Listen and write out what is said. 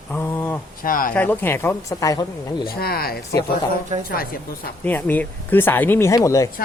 อ๋อ ใช่ ใช่รถแห่เขาสไตล์เขาอย่างนั้นอยู่แล้ว ใช่ เสียบโทรศัพท์ ใช่เสียบโทรศัพท์ เนี่ยมีคือสายนี่มีให้หมดเลย